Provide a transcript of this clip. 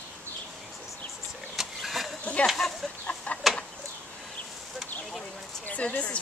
Use as necessary. Yeah. Megan, you want to tear So this is.